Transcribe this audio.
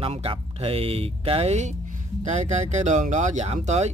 5 cặp thì cái đơn đó giảm tới.